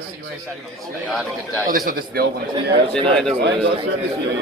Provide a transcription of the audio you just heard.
I had a good day. Oh, this is the old one. Goes in either way.